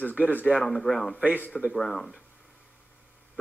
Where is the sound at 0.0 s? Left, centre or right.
Left.